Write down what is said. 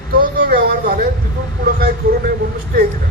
तो जो व्यवहार झालाय तिथून पुढं काही करू नये म्हणून स्टे दिला.